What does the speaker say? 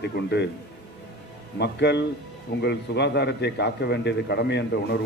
கொண்டு மக்கள் உங்கள் சுகாதாரத்தை காக்க வேண்டியது கடமை என்ற உணர்வு.